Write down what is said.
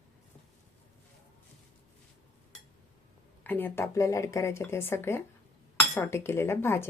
आणि आता आपल्याला ॲड करायच्या त्या सगळ्या सॉटे केलेल्या भाज्या.